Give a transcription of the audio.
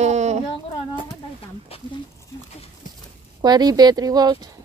Yo ngono kan hitam. Quarry Battery World.